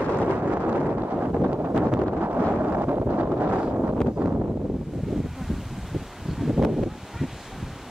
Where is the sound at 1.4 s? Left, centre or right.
Right.